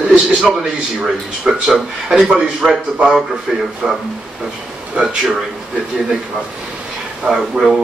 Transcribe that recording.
It's not an easy read, but anybody who's read the biography of Turing, the Enigma, will.